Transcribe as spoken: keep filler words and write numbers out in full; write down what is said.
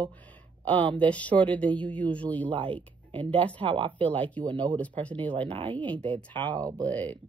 Um, that's shorter than you usually like. And that's how I feel like you would know who this person is. Like, nah, he ain't that tall, but.